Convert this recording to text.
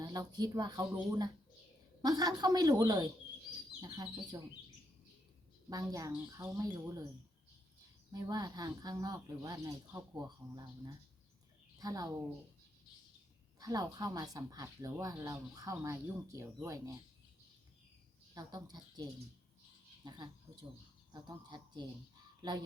เราคิดว่าเขารู้นะ บางครั้งเขาไม่รู้เลยนะคะผู้ชม บางอย่างเขาไม่รู้เลย ไม่ว่าทางข้างนอกหรือว่าในครอบครัวของเรานะ ถ้าเราเข้ามาสัมผัสหรือว่าเราเข้ามายุ่งเกี่ยวด้วยเนี่ย เราต้องชัดเจนนะคะผู้ชม เราต้องชัดเจนเรา